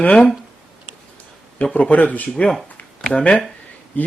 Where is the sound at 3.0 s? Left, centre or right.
Centre.